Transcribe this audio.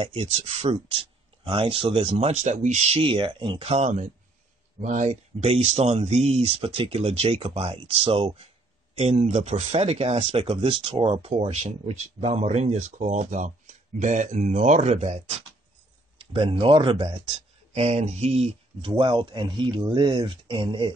Its fruit. Right? So there's much that we share in common, right, based on these particular Jacobites. So in the prophetic aspect of this Torah portion, which Balmariñas called Benorbet, and he dwelt and he lived in it.